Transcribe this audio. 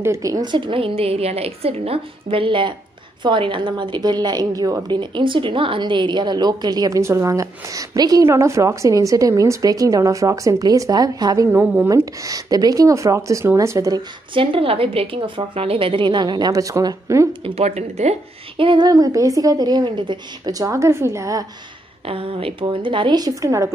இருக்குது. இன்சிட்டுனா இந்த ஏரியாவில், எக்ஸிட்டுனா வெளில, ஃபாரின் அந்த மாதிரி, வெளில எங்கேயோ அப்படின்னு. இன்சிட்டுனா அந்த ஏரியாவில், லோக்கலி அப்படின்னு சொல்லுவாங்க. Breaking down of rocks in situ means breaking down of rocks in place where having no movement. The breaking of rocks is known as weathering. ஜென்ரலாகவே பிரேக்கிங் ஆஃப் ராக்னாலே வெதரிங் தாங்க, ஞாபகம் வச்சுக்கோங்க. இம்பார்ட்டன்ட் இது. ஏன்னா இதெல்லாம் நமக்கு பேசிக்காக தெரிய வேண்டியது. இப்போ ஜாகிரஃபியில் இப்போ வந்து நிறைய ஷிஃப்ட் நடக்கும்.